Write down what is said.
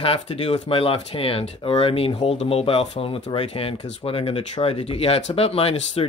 Have to do with my left hand, or I mean hold the mobile phone with the right hand, because what I'm going to try to do, yeah, it's about minus 30.